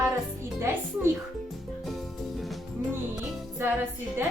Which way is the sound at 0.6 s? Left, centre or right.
Right.